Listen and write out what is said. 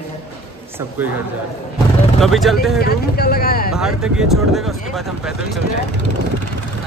सब कोई घर जा रहे हैं। तो अभी चलते हैं रूम, बाहर तक ये छोड़ देगा, उसके बाद हम पैदल चल जाएंगे।